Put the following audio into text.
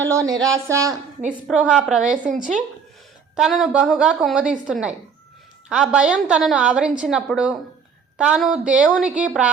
నిరాశ, నిస్పృహ ప్రవేశించి తనను బహుగా కుంగదీస్తున్నాయి. ఆ భయం తనను ఆవరించినప్పుడు తాను దేవునికి